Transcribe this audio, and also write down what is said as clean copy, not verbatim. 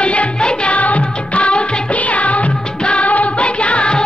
बजाओ, आओ सखी आओ, गाओ बजाओ।